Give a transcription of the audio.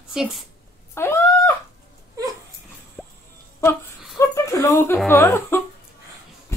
6। आया, कति ठुलो मुख।